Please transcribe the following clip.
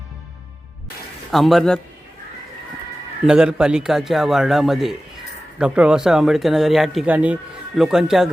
Ambernath नगरपालिकाच्या वार्डामध्ये doctor Babasaheb Ambedkar Nagar या ठिकाणी लोकांच्या.